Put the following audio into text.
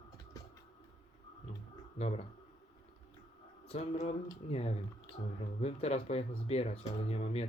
No, dobra. Co bym robił? Nie wiem, co bym robił. Bym teraz pojechał zbierać, ale nie mam.